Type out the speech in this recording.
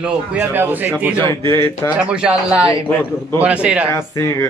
Qui abbiamo sentito. Siamo già in diretta. Siamo già live. Buonasera. Casting.